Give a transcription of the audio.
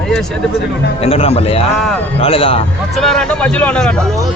వెంకటరాంపల్లయ్యా రాలేదా? వస్తున్నారంట, మధ్యలో ఉన్నారంట.